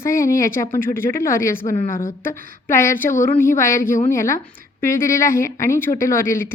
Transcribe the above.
साह्याने याचे आपण छोटे छोटे लॉरियल्स बनवणार आहोत. तर प्लायरच्या वरून ही वायर घेऊन याला पीळ दिलेला आहे आणि छोटे लॉरियल इथे.